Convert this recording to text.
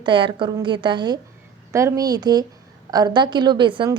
तयार करून घेत आहे. तर मी इथे अर्धा किलो बेसन.